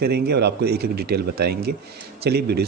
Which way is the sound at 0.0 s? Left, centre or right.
Right.